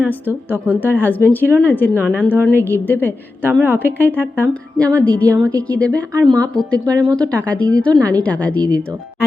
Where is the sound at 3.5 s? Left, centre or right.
Centre.